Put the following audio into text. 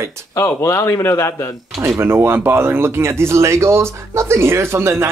Oh, well, I don't even know that then. I don't even know why I'm bothering looking at these Legos. Nothing here is from the